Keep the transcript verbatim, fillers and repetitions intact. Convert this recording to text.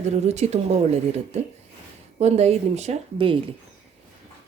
ಅದರ ರುಚಿ ತುಂಬ ಒಳ್ಳೆಯದಿರುತ್ತೆ. ಒಂದು ಐದು ನಿಮಿಷ ಬೇಯಲಿ.